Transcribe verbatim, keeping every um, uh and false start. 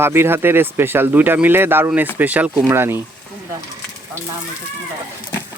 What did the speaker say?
ভাবির হাতের স্পেশাল, দুইটা মিলে দারুণ স্পেশাল কুমড়ানি। কুমড়া, তার নাম হচ্ছে কুমড়া।